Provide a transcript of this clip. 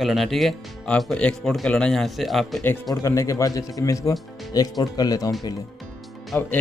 कर लेना है, ठीक है। आपको एक्सपोर्ट कर लेना है यहाँ से। आपको एक्सपोर्ट करने के बाद जैसे कि मैं इसको एक्सपोर्ट कर लेता हूँ पहले। अब।